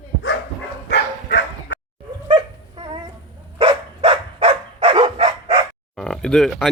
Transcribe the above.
ഇത്.